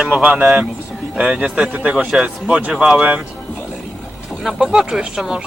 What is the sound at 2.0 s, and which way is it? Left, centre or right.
Speech, centre.